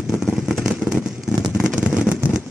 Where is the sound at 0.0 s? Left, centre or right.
Centre.